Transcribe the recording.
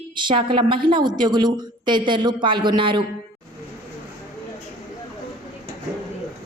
శాఖల మహిళా ఉద్యోగులు తదితరులు పాల్గొన్నారు.